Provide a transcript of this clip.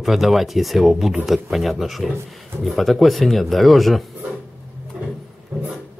Продавать, если его буду, так понятно, что не по такой цене, дороже.